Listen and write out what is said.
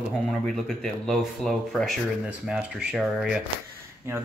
The homeowner, we look at the low flow pressure in this master shower area. You know,